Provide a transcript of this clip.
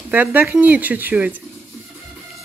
Ты отдохни чуть-чуть.